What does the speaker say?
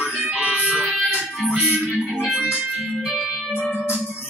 Твои глаза васильковые.